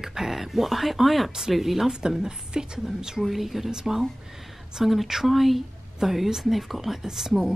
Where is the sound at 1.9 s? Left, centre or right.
Centre.